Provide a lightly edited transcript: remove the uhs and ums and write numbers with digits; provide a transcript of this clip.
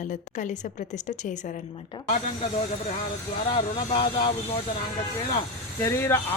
కలశ ప్రతిష్ఠ చేశారనమాట. ఆటంక దోష పరిహార ద్వారా రుణబాధ విమోచనాంగత్వేన శరీర.